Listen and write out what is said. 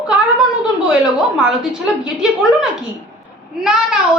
কার আবার নতুন বউ এলো গো? মালতীর ছেলে বিয়ে টিয়ে করলো নাকি? না না।